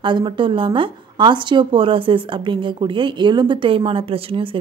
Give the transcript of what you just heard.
அது மட்டும் இல்லாமல் ஆஸ்டியோபோரோசிஸ் அப்படிங்கக்கூடிய எலும்பு தேய்மான பிரச்சனையும் சரி.